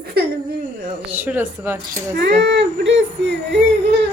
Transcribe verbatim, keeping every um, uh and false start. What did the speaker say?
Bilmiyorum. Şurası bak şurası. Ha, burası.